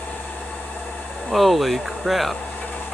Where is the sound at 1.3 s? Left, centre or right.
Centre.